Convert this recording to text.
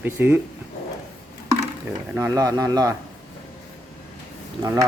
ไปซื้อ เออ นอนรอ นอนรอ นอนรอ